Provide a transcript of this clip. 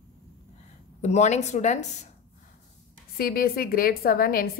Good morning students. CBSE grade 7 NCERT.